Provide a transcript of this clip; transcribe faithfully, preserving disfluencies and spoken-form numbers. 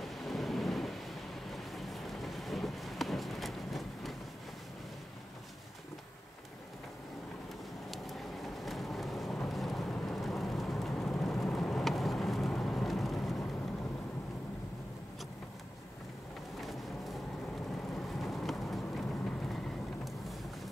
(no speech)